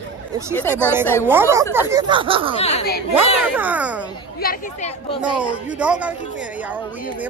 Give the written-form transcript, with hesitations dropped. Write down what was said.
If she say bodega one more fucking time. One more time. You gotta keep saying bodega. No, you don't gotta keep saying it, y'all. We is in.